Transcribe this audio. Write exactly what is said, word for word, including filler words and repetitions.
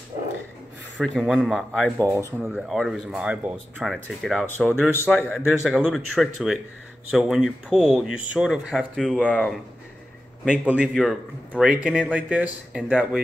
Freaking one of my eyeballs, one of the arteries in my eyeballs, trying to take it out. So there's like, there's like a little trick to it. So when you pull, you sort of have to um, make believe you're breaking it like this, and that way.